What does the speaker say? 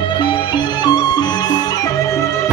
(no speech)